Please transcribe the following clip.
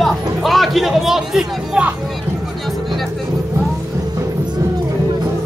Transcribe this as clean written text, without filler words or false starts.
Ah, qu'il est romantique!